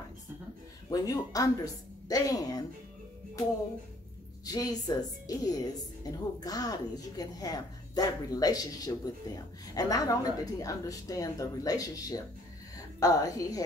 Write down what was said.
Mm-hmm. When you understand who Jesus is and who God is, you can have that relationship with them. And not only did he understand the relationship he had.